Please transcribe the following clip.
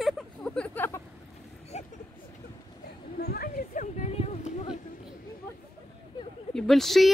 И большие.